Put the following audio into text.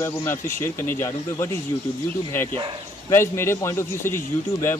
है वो मैं आपसे शेयर करने जा रहा हूँ कि what is YouTube, YouTube है क्या। गाइस मेरे point of view से जो यूट्यूब है।